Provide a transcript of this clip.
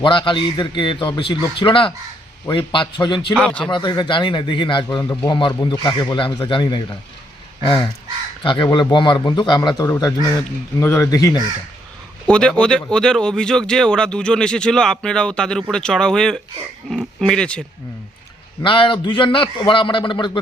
ওরা খালি এদেরকে তো বেশি লোক ছিল না, ওই 5-6 জন ছিল। আমরা তো এটা জানি না, দেখি না আজ পর্যন্ত বোম আর বন্দুক কাকে বলে, আমি তো জানি না এটা। হ্যাঁ, কাকে বলে বোম আর বন্দুক, আমরা তো ওটার জন্য নজরে দেখি না এটা। ওদের অভিযোগ যে ওরা দুজন এসেছিল, আপনারাও তাদের উপরে চড়া হয়ে মেরেছেন। না, এরা দুজন না, ওরা মানে।